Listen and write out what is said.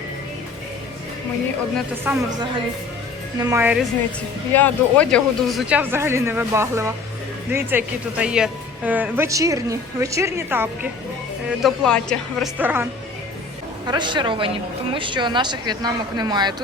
Мені одне те саме, взагалі немає різниці. Я до одягу, до взуття взагалі не вибаглива. Дивіться, які тут є вечірні тапки до плаття в ресторан. Розчаровані, тому що наших в'єтнамок немає. Тут.